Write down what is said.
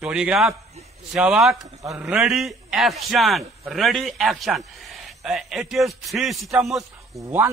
Tonograph, Shavak, ready, action, ready, action. It is three steps, one.